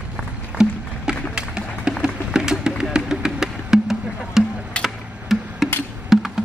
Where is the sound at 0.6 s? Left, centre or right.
Centre.